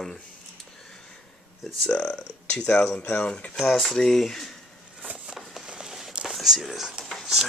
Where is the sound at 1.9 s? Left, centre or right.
Left.